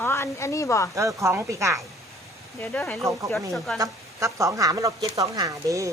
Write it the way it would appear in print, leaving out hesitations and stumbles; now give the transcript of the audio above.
อ๋อ อันนี้บ่ เออ ของปีกาย เดี๋ยวเด้อ ให้ลูกจดซะก่อน กับ 25 มันออก 725 เด้